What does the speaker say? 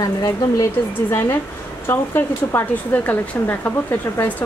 একদম লেটেস্ট ডিজাইনের চমৎকার কিছু পার্টি শুজের কালেকশন দেখাবো। তো এটার প্রাইসটা